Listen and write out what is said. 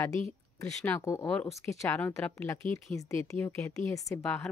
दादी कृष्णा को और उसके चारों तरफ लकीर खींच देती है और कहती है इससे बाहर।